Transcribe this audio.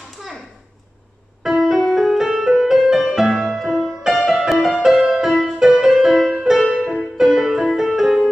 Turn.